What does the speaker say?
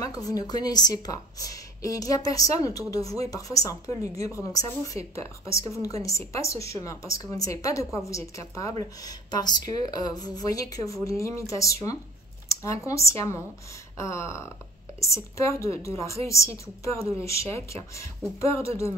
Que vous ne connaissez pas. Et il n'y a personne autour de vous et parfois c'est un peu lugubre, donc ça vous fait peur parce que vous ne connaissez pas ce chemin, parce que vous ne savez pas de quoi vous êtes capable, parce que vous voyez que vos limitations, inconsciemment, cette peur de la réussite ou peur de l'échec ou peur de demain.